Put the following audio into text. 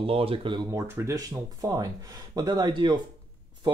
Melodic, a little more traditional, fine. But that idea of